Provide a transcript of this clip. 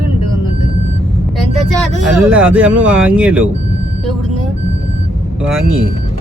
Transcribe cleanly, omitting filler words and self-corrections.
ഉണ്ട്. എന്താ അത്? അല്ല, അത് നമ്മൾ വാങ്ങിയല്ലോ. എവിടുന്ന്? വാങ്ങി.